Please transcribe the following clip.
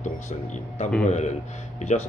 动声音，大部分的人比较少。